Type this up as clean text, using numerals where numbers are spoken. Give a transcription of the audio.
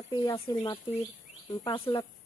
আছিল মাটিৰ 5 লাখ।